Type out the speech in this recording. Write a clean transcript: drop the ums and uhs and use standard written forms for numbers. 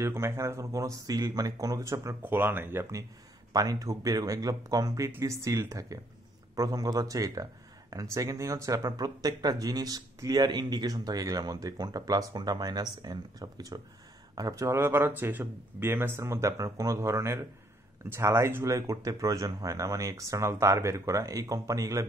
যেরকম এখানে এখন কোনো সিল, মানে কোনো কিছু আপনার খোলা নাই যে আপনি পানি ঢুকবে এরকম, এগুলো কমপ্লিটলি সিল থাকে। প্রথম কথা হচ্ছে এটা। And second thing হচ্ছে আপনার প্রত্যেকটা জিনিস ক্লিয়ার ইন্ডিকেশন থাকে এগুলোর মধ্যে, কোনটা প্লাস কোনটা মাইনাস এন্ড সব কিছু। আর সবচেয়ে ভালো ব্যাপার হচ্ছে এইসব বিএমএস এর মধ্যে আপনার কোনো ধরনের ঝালাই ঝুলাই করতে প্রয়োজন হয় না, মানে এক্সটার্নাল তার বের করা। এই কোম্পানি এগুলো।